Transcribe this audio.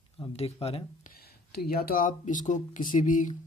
आप देख पा रहे हैं। तो या तो आप इसको किसी भी